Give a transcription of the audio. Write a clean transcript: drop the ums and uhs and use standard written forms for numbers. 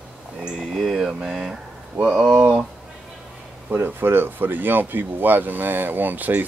Yeah, man. Well, for the young people watching, man, want to chase.